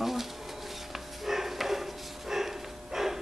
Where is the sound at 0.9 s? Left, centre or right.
Centre.